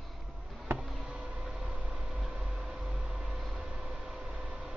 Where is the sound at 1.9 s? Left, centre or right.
Centre.